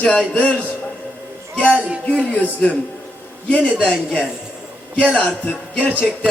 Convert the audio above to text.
Aydır gel gül yüzlüm, yeniden gel. Gel artık gerçekten.